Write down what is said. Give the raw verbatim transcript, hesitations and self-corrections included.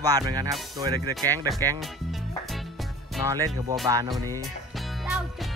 บานเหมือนกันครับ โดย the gang the gang นอนเล่นกับบัวบานนะวันนี้ เราจะ